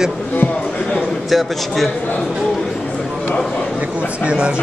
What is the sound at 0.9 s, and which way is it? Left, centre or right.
Speech, centre.